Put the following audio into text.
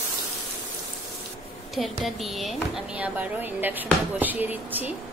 তেলটা দিয়ে আমি আবারও ইন্ডাকশনে বসিয়ে দিচ্ছি।